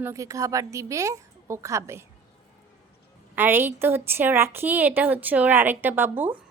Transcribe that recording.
ওকে খাবার দিবে, ও খাবে। আর এই তো হচ্ছে রাখি, এটা হচ্ছে ওর আরেকটা বাবু।